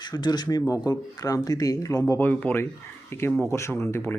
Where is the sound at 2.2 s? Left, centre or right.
Left.